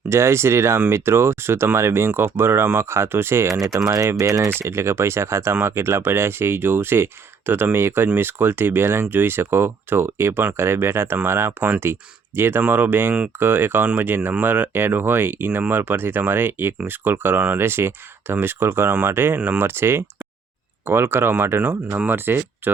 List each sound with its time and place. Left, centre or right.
0.1 s speech: right
3.6 s speech: right
3.8 s speech: right
14.2 s speech: right
14.4 s speech: right
21.6 s speech: right